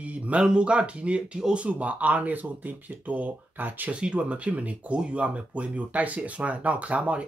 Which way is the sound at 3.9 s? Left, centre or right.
Right.